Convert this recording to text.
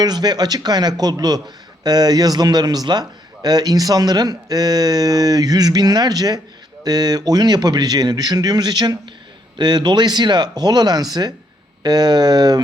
Ve açık kaynak kodlu yazılımlarımızla insanların yüz binlerce oyun yapabileceğini düşündüğümüz için dolayısıyla HoloLens'i